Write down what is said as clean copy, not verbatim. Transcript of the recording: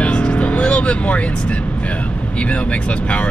It's just a little bit more instant. Yeah. Even though it makes less power.